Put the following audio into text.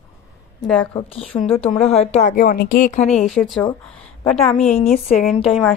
দেখো কি সুন্দর, তোমরা হয়তো আগে অনেকেই এখানে এসেছো, বাট আমি এই নিয়ে সেকেন্ড টাইম।